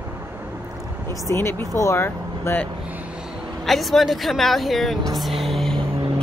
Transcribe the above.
You've seen it before, but I just wanted to come out here and just